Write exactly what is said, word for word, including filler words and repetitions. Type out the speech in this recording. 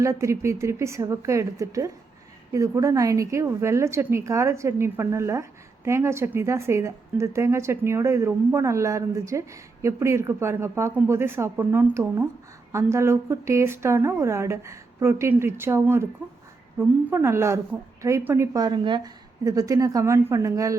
நல்லா திருப்பி திருப்பி செவக்க எடுத்துட்டு, இது கூட நான் இன்றைக்கி வெள்ளை சட்னி, கார சட்னி பண்ணலை, தேங்காய் சட்னி தான் செய்தேன். இந்த தேங்காய் சட்னியோடு இது ரொம்ப நல்லா இருந்துச்சு. எப்படி இருக்குது பாருங்கள், பார்க்கும்போதே சாப்பிட்ணுன்னு தோணும். அந்தளவுக்கு டேஸ்ட்டான ஒரு அடை, ப்ரோட்டீன் ரிச்சாகவும் இருக்கும், ரொம்ப நல்லாயிருக்கும். ட்ரை பண்ணி பாருங்கள். இதை பற்றி நான் கமெண்ட் பண்ணுங்கள்.